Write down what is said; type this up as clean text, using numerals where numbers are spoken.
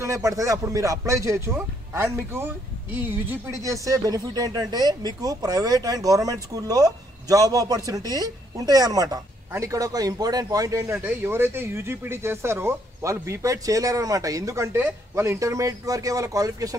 పడుతుంది, అప్పుడు మీరు అప్లై చేయొచ్చు. అండ్ మీకు ఈ యూజీపీడీ చేస్తే బెనిఫిట్ ఏంటంటే మీకు private and government స్కూల్లో జాబ్ ఆపర్చునిటీ ఉంటాయి అన్నమాట. అండ్ ఇక్కడ ఒక ఇంపార్టెంట్ పాయింట్ ఏంటంటే ఎవరైతే యూజీపీడీ చేస్తారో వాళ్ళు బీపేట్ చేయలేరు అనమాట. ఎందుకంటే వాళ్ళు ఇంటర్మీడియట్ వరకే వాళ్ళ క్వాలిఫికేషన్.